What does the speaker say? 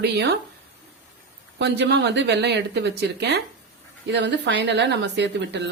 முடியும். கொஞ்சமா வந்து வெல்லம் எடுத்து வச்சிருக்கேன். இதை வந்து ஃபைனலா நம்ம சேர்த்து விட்டுடலாம்.